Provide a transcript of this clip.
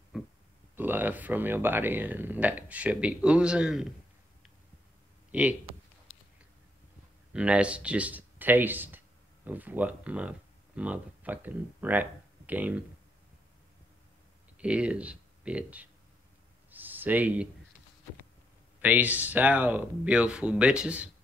blood from your body and that should be oozing. Yeah. And that's just a taste of what my motherfucking rap game is, bitch. See. Peace out, beautiful bitches.